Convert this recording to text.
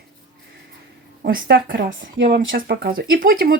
Ось так раз. Я вам зараз показую. І потім.